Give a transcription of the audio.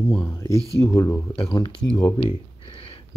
মা, এ কি হলো, এখন কি হবে?